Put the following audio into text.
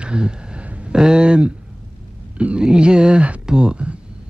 Yeah, but.